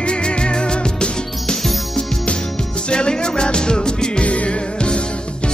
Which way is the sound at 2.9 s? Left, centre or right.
Left.